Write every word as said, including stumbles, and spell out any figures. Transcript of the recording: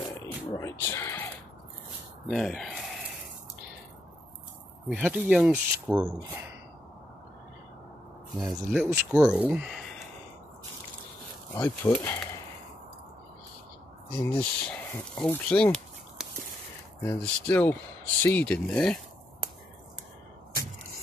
Right, now we had a young squirrel. Now the little squirrel I put in this old thing. Now there's still seed in there.